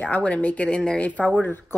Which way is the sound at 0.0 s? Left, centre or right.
Centre.